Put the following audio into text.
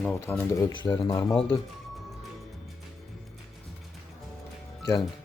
Qonaq otağının da ölçüləri normaldır. Gəlin.